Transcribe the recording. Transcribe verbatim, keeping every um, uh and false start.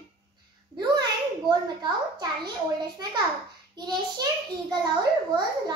Blue and gold macaw, Charlie oldest macaw. Eurasian eagle owl, world's